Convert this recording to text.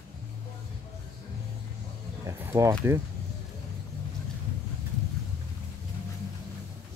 É forte, viu?